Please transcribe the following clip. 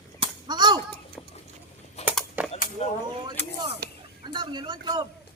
Mang Au. Anda mengeluan, Com.